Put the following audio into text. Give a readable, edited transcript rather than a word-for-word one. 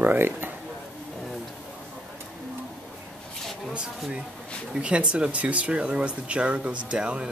Right. And basically, you can't sit up too straight, otherwise the gyro goes down and